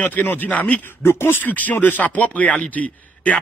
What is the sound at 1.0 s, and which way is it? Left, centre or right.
A man's voice, left.